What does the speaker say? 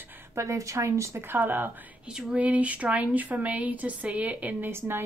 but they've changed the colour. It's really strange for me to see it in this navy.